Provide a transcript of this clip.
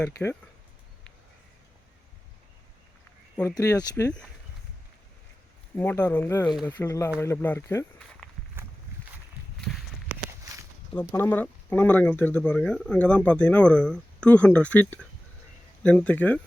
இருக்குது. ஒரு 3 HP motor வந்து அந்த ஃபீல்டில் அவைலபிளாக இருக்குது. அந்த பனைமரங்கள் தெரிந்து பாருங்கள். அங்கே தான் பார்த்தீங்கன்னா ஒரு 200 ஃபீட் லென்த்துக்கு.